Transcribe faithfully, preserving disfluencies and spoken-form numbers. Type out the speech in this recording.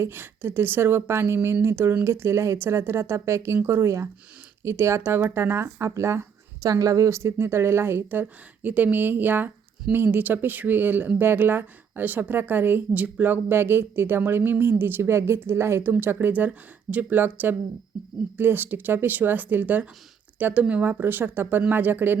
त्यातील सर्व पाणी मी नितळून घेतलेलं आहे. चला तर आता पॅकिंग करूया. इथे आता वाटाणा आपला चांगला व्यवस्थित नितळलेला आहे. तर इथे मी या मेहंदीच्या पिशवी बॅगला अशा प्रकारे झिपलॉक बॅग येते, त्यामुळे मी मेहंदीची बॅग घेतलेली आहे. तुमच्याकडे जर झिपलॉकच्या प्लॅस्टिकच्या पिशव्या असतील तर त्या तुम्ही वापरू शकता, पण माझ्याकडे.